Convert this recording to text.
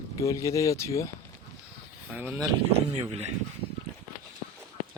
Gölgede yatıyor. Hayvanlar yürümüyor bile.